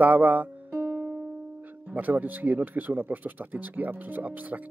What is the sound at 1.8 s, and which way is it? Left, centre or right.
Speech, right.